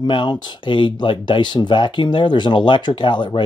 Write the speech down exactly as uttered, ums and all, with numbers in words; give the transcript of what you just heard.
mount a like Dyson vacuum there. There's an electric outlet right